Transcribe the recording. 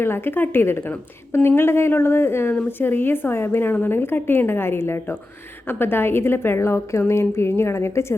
Cut ചെയ്തെടുക്കണം. അപ്പം നിങ്ങളുടെ കയ്യിലുള്ളത് നമ്മൾ ചെറിയ സോയാബീൻ ആണെന്നുണ്ടെങ്കിൽ കട്ട് ചെയ്യേണ്ട കാര്യമില്ല കേട്ടോ. അപ്പോൾ ദാ ഇതിലെ വെള്ളമൊക്കെ ഒന്ന് ഞാൻ പിഴിഞ്ഞ് കളഞ്ഞിട്ട്.